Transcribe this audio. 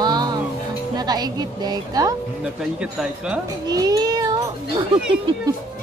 Nakaigit day ka? Nakaigit tayo ka? Ew.